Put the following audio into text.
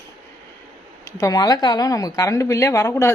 இப்போ மழை காலம், நமக்கு கரண்ட் பில்லே வரக்கூடாது.